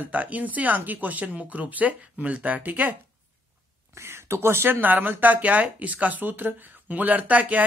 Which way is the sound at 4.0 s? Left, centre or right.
Right.